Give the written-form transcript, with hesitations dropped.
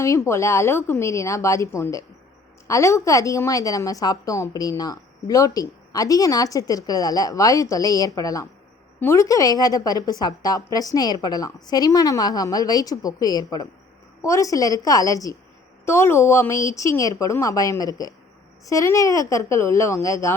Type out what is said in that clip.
போல் அளவுக்கு மீறினா பாதிப்பு உண்டு. அளவுக்கு அதிகமாக இதை நம்ம சாப்பிட்டோம் அப்படின்னா ப்ளோட்டிங், அதிக நார்ச்சத்து இருக்கிறதால வாயு தொல்லை ஏற்படலாம். முழுக்க வேகாத பருப்பு சாப்பிட்டா பிரச்சனை ஏற்படலாம். செரிமானமாகாமல் வயிற்றுப்போக்கு ஏற்படும். ஒரு சிலருக்கு அலர்ஜி, தோல் ஒவ்வாமை, இச்சிங் ஏற்படும் அபாயம் இருக்குது. சிறுநீரக கற்கள் உள்ளவங்க.